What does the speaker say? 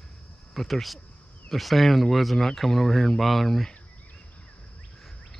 But they're staying in the woods and not coming over here and bothering me.